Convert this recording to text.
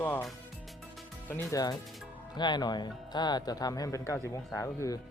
ก็ ตัวนี้จะ ง่ายหน่อย ถ้าจะทำให้มันเป็น 90 องศาก็คือ